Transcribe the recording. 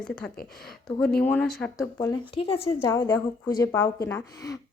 থাকে। তখন ইমন আর সার্থক বলে, ঠিক আছে যাও দেখো খুঁজে পাও কিনা।